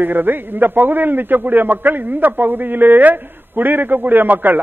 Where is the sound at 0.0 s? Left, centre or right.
Right.